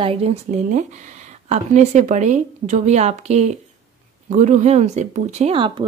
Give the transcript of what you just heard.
Guidance ले लें, अपने से बड़े जो भी आपके गुरु हैं उनसे पूछें। आप।